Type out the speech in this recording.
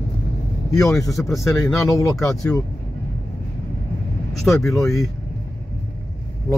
I oni su se preselili na novu lokaciju, što je bilo i